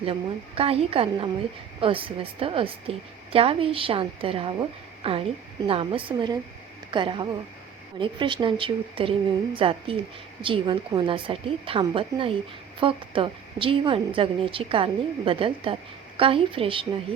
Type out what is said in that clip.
मन काही कारणामुळे अस्वस्थ असते. त्यावेळी शांत राहावं आणि नामस्मरण करावं. अनेक प्रश्नांची उत्तरे मिळून जातील. जीवन कोणासाठी थांबत नाही, फक्त जीवन जगण्याची कारणे बदलतात. काही प्रश्नही.